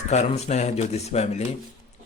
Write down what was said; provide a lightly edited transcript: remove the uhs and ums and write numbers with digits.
നമസ്കാരം സ്നേഹ ജ്യോതിസ് ഫാമിലി.